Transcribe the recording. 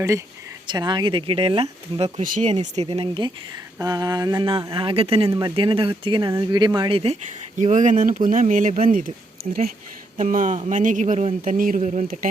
ನೋಡಿ, ಚೆನ್ನಾಗಿದೆ ಗಿಡ ಎಲ್ಲ, ತುಂಬ ಖುಷಿ ಅನ್ನಿಸ್ತಿದೆ ನನಗೆ. ನನ್ನ ಆಗತನೇ ಒಂದು ಮಧ್ಯಾಹ್ನದ ಹೊತ್ತಿಗೆ ನಾನು ವಿಡಿಯೋ ಮಾಡಿದೆ. ಇವಾಗ ನಾನು ಪುನಃ ಮೇಲೆ ಬಂದಿದ್ದು, ಅಂದರೆ ನಮ್ಮ ಮನೆಗೆ ಬರುವಂಥ ನೀರು ಬರುವಂಥ.